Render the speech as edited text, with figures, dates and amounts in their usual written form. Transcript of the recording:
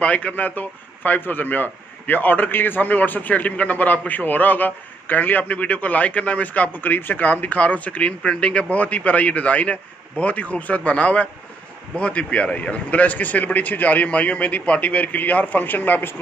Bye करना है तो 5000 में। ये ऑर्डर के लिए सामने WhatsApp sale team का नंबर आपको शो हो रहा होगा। काइंडली अपनी वीडियो को लाइक करना है। मैं इसका आपको करीब से काम दिखा रहा हूँ। स्क्रीन प्रिंटिंग है, बहुत ही प्यारा ये डिज़ाइन है, बहुत ही खूबसूरत बना हुआ है, बहुत ही प्यारा है अल्हम्दुलिल्लाह। इसकी सेल बड़ी अच्छी जा रही है। माइयों मेहंदी पार्टी वेयर के लिए हर फंक्शन में आप इसको।